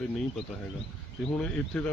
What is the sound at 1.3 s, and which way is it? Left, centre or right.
Speech, centre.